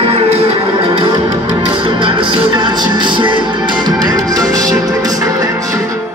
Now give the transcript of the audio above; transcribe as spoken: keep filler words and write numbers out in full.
No matter so what you say, hands up shaking, it's the that you.